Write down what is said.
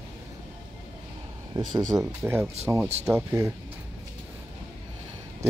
They have so much stuff here.